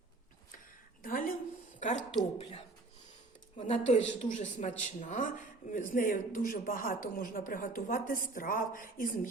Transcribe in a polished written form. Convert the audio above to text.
Далі картопля. Вона теж дуже смачна, з нею дуже багато можна приготувати страв, із.